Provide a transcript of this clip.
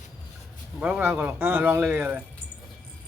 বড় করে করো, রং লেগে যাবে।